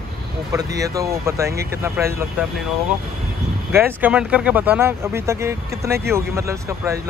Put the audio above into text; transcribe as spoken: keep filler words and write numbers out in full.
ऊपर दिए तो वो बताएंगे कितना प्राइस लगता है अपनी इनोवा को। गाइस कमेंट करके बताना अभी तक ये कितने की होगी, मतलब इसका प्राइस।